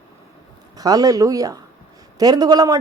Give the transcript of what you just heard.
ஹல்லேலூயா. தெரிந்து கொள்ள மாட்டார்.